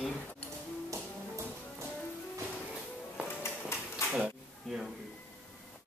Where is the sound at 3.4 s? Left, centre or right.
Left.